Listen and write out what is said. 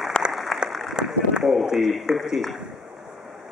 40-15.